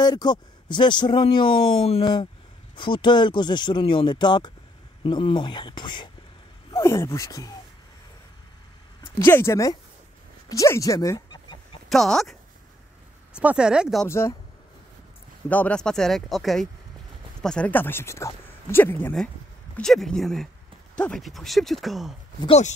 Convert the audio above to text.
Futerko zeszronione. Futerko zeszronione, tak? No moje lepusie. Moje lepuśki. Gdzie idziemy? Gdzie idziemy? Tak? Spacerek? Dobrze. Dobra, spacerek, okej. Spacerek, dawaj szybciutko. Gdzie biegniemy? Gdzie biegniemy? Dawaj, Pipuś, szybciutko. W gości.